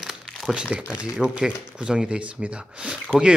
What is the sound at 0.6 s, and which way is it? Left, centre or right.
Speech, right.